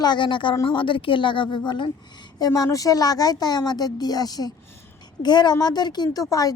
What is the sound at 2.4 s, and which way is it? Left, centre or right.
A woman's voice, left.